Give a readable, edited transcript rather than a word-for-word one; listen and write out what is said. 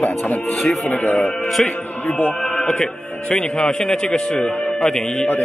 板才能吸附那个所以滤波。 OK，所以你看啊，现在这个是2.1。